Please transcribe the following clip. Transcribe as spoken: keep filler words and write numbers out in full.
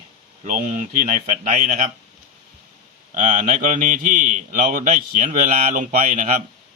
ลงที่ในแฟลชไดรฟ์นะครับ ในกรณีที่เราได้เขียนเวลาลงไปนะครับ